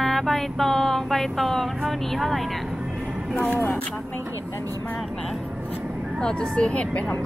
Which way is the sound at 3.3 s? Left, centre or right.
Left.